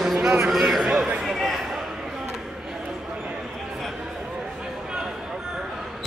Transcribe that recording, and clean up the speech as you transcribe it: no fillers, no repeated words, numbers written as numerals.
Another easy.